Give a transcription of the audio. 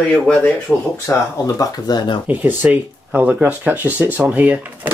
Show you where the actual hooks are on the back of there now. You can see how the Grasscatcher sits on here.